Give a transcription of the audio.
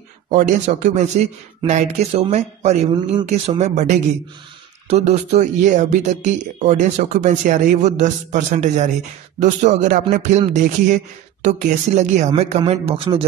Audience occupancy night के show में और इवनिंग के शो में बढ़ेगी। तो दोस्तों ये अभी तक की ऑडियंस ऑक्यूपेंसी आ रही है वो 10% आ रही है। दोस्तों अगर आपने फिल्म देखी है तो कैसी लगी हमें कमेंट बॉक्स में।